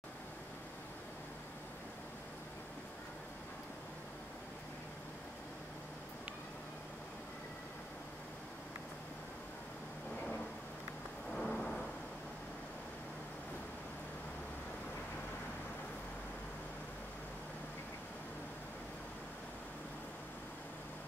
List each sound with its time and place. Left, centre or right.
11.3 s thunder: centre